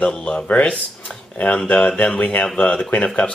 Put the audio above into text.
The Lovers. And then we have the Queen of Cups.